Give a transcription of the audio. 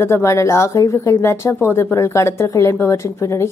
மணல் அகழ்வுகள் மற்றும் போதைப்பொருள் கடத்தல்கள் என்பவற்றின் பின்னணி.